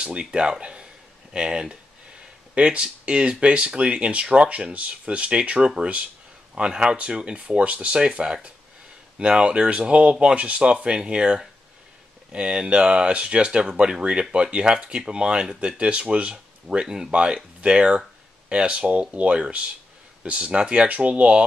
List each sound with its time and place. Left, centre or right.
0.0 s speech: right
6.5 s speech: right
9.4 s speech: right